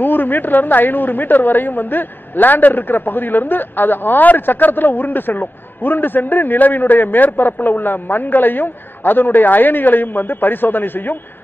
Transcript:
100 மீட்டர்ல இருந்து 500 மீட்டர் வரையும் வந்து லேண்டர் இருக்கிற பகுதியிலிருந்து அது 6 சக்கரத்துல உருண்டு செல்லும். உருண்டு சென்று நிலவினுடைய மேற்பரப்புல உள்ள மண்களையும் அதனுடைய அயனிகளையும் வந்து பரிசோதனை செய்யும்.